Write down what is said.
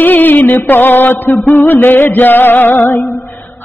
পথ ভুলে যাই।